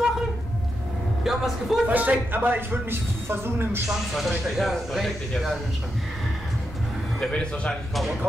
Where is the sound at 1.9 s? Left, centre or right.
Right.